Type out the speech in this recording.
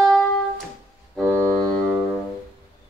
(no speech)